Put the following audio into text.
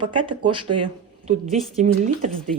Пакетик коштує тут 200 мл, здається.